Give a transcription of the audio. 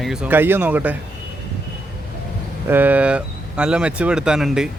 കയ്യ നോക്കട്ടെ. നല്ല മെച്ചപ്പെടുത്താനുണ്ട്.